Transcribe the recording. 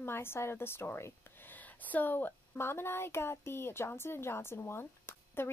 My side of the story. So, Mom and I got the Johnson & Johnson one. The